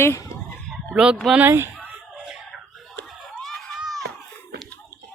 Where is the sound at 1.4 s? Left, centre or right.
Right.